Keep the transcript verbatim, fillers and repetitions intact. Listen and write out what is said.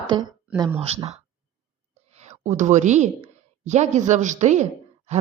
Не можна. У дворі, як і завжди,